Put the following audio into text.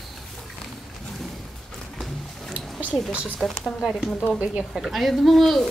Пошли, Дашуська, там Гарик, мы долго ехали. А я думала,